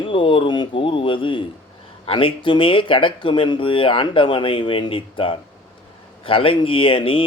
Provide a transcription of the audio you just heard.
எல்லோரும் கூறுவது அனைத்துமே கடக்குமென்று ஆண்டவனை வேண்டித்தான். கலங்கிய.